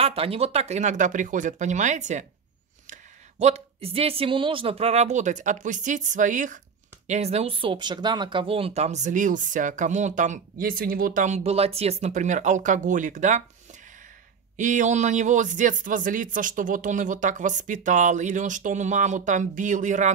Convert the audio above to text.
Они вот так иногда приходят, понимаете? Вот здесь ему нужно проработать, отпустить своих, я не знаю, усопших, да, на кого он там злился, кому он там, если у него там был отец, например, алкоголик, да, и он на него с детства злится, что вот он его так воспитал, или он, что он маму там бил и рано.